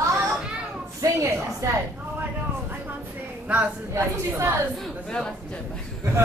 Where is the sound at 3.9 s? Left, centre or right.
Right.